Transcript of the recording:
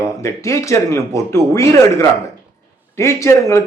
இந்த டீச்சருங்களையும் போட்டு உயிரை எடுக்கிறாங்க. டீச்சருங்களுக்கு.